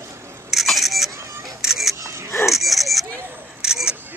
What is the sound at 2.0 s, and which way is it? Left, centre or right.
Filing, right.